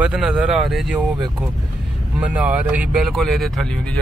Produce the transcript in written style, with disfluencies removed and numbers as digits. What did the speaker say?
نظر آ رہے جی، اوہ ویکھو مینار، اسیں بالکل ایہدے تھلیوں دی۔